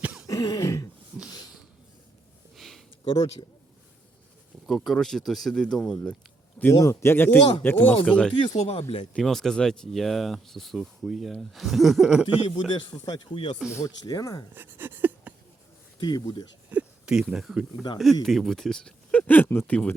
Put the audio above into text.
Короче. Короче, то сиди дома, блядь. Ти, ну, як ти мав сказати? Золоті слова, блядь. Ти мав сказати, я сосу хуя. Ти будеш сосать хуя свого члена? Ти будеш. Ти нахуй. Да, ти. Ти будеш. Ну ти будеш.